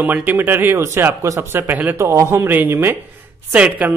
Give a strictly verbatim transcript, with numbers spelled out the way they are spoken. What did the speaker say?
Multimeter है उसे आपको सबसे पहले तो ओहम रेंज में सेट करना।